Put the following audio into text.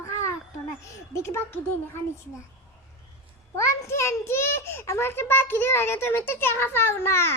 লাগতো না। দেখি বাকি দেয় না, খানিস না। ও আন্টি, আন্টি, আমার তো বাকি দেয় না, তুমি তো টাকা পাও না।